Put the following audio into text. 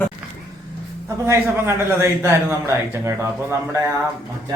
അപ്പം ഗൈസ്, അപ്പം കണ്ടല്ലോ, ദേ ഇതായിരുന്നു നമ്മുടെ ഐറ്റം കേട്ടോ. അപ്പോൾ നമ്മുടെ ആ.